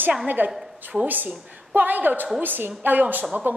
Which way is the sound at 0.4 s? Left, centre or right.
Right.